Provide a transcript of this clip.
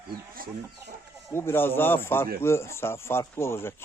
Senin Bu biraz daha farklı olacak.